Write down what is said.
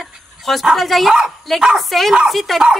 Hospital जाइए। लेकिन same इसी तरीके।